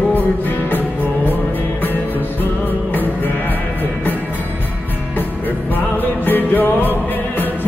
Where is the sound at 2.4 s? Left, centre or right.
Left.